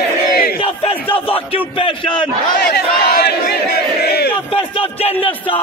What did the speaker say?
In the face of occupation, in the face of genocide.